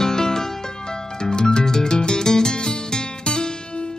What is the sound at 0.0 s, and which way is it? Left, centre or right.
Music, centre.